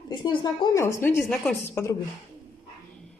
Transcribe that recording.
Ты с ним знакомилась? Ну иди знакомься с подругой.